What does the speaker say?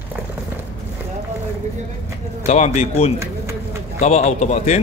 طبعا بيكون طبقة أو طبقتين.